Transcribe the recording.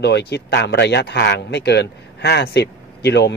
โดยคิดตามระยะทางไม่เกิน 50 กิโลเมตร